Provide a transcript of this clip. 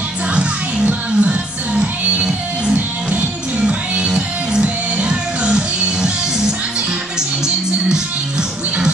That's alright. Love us or hate us, nothing can break us. Better believe us. Times they are changing tonight. We don't.